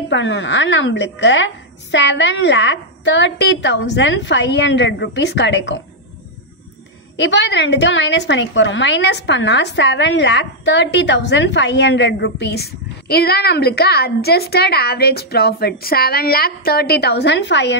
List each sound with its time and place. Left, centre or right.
0.1 s a woman's voice: left
7.2 s a woman's voice: left